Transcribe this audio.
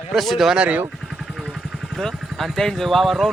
प्रसिद्ध होणार आहे हो. आणि त्यांचे वावर.